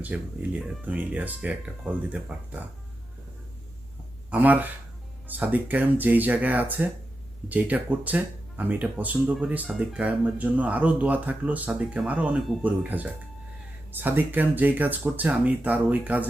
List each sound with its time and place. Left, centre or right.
0.9 s speech: right
4.3 s speech: right
12.6 s speech: right